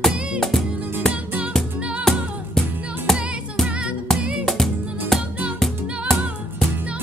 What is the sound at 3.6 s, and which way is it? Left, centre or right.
Music, right.